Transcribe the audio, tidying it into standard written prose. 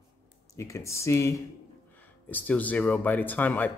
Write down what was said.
You can see it's still zero. By the time I